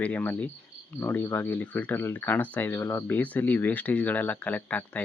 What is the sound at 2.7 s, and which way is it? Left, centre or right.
Speech, left.